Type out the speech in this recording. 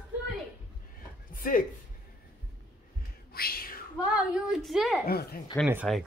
3. 6. Wow, you exist. Oh, thank goodness I